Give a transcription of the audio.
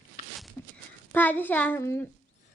Padişahım.